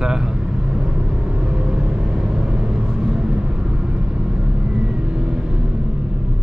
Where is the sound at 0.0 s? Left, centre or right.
Centre.